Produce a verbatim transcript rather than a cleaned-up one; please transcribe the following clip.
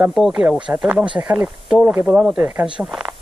Tampoco quiero abusar, entonces vamos a dejarle todo lo que podamos de descanso.